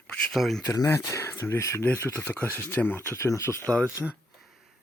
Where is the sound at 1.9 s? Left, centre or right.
Left.